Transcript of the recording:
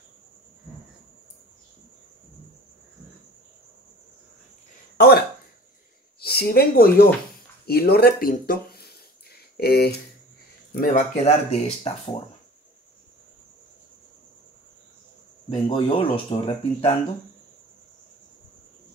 Ahora, si vengo yo y lo repinto, me va a quedar de esta forma. Vengo yo, lo estoy repintando.